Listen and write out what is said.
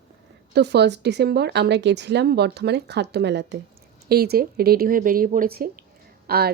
তো 1 ডিসেম্বর আমরা গেছিলাম বর্ধমানে খাদ্য মেলাতে। এই যে রেডি হয়ে বেরিয়ে পড়েছি। আর